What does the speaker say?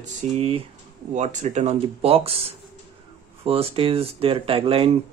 Let's see what's written on the box. First is their tagline,